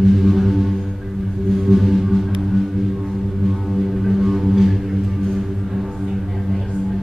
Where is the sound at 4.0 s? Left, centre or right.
Centre.